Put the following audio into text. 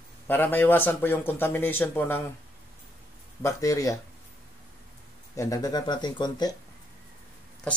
Para maiwasan po yung contamination po ng bacteria. Yan, dagdagan pa natin konti. Kasi